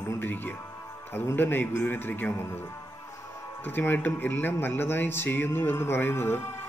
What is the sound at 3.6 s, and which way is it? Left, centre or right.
Speech, left.